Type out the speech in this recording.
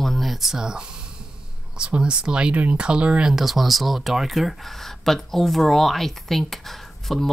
This one is lighter in color and this one is a little darker. But overall, I think for the